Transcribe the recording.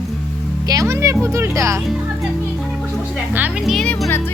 কেমন রে পুতুলটা? আমি নিয়ে নেবো না, তুই।